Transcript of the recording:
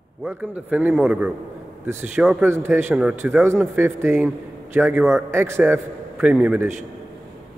Welcome to Findlay Motor Group. This is your presentation of our 2015 Jaguar XF Premium Edition.